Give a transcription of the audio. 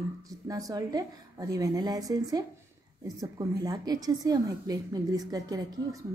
जितना सॉल्ट है और ये वेनिला एसेंस है। इस सबको मिला के अच्छे से हम एक प्लेट में ग्रीस करके रखिए। उसमें।